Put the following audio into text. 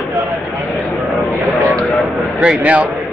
Great. Now,